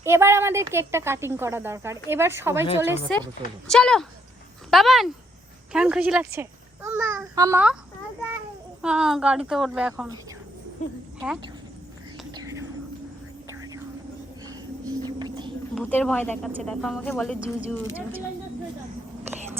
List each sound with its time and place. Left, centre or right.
0.0 s speech: centre
3.7 s speech: centre
8.8 s speech: centre
10.8 s speech: left
12.3 s whispering: centre
13.5 s vehicle: centre
14.4 s a sound: centre
15.7 s speech: centre